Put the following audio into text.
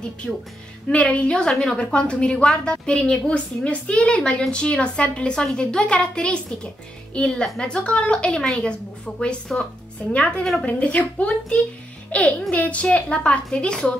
Di più meraviglioso, almeno per quanto mi riguarda, per i miei gusti, il mio stile. Il maglioncino ha sempre le solite due caratteristiche, il mezzo collo e le maniche a sbuffo. Questo segnatevelo, prendete appunti. E invece la parte di sotto